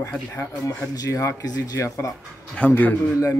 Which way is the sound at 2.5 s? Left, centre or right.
Left.